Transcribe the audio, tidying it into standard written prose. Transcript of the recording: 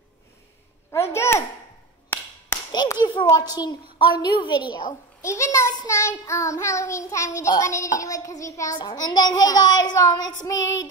We're good. Thank you for watching our new video. Even though it's not Halloween time, we just wanted to do it because we felt. And then, hey guys, it's me,